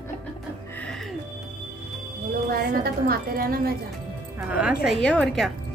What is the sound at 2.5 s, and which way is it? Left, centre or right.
A woman's voice, right.